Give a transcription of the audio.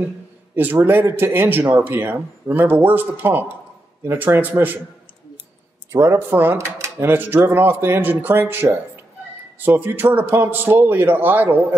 Is related to engine RPM. Remember, where's the pump in a transmission? It's right up front, and it's driven off the engine crankshaft. So if you turn a pump slowly to idle,